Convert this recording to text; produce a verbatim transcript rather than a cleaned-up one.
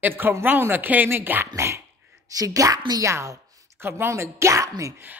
If Corona came and got me. She got me, y'all. Corona got me.